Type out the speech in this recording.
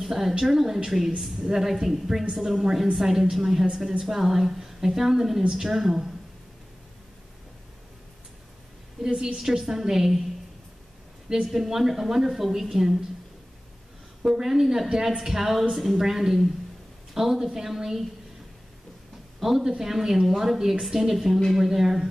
Journal entries that I think brings a little more insight into my husband as well. I found them in his journal. It is Easter Sunday. It has been a wonderful weekend. We're rounding up Dad's cows and branding. All of the family and a lot of the extended family were there.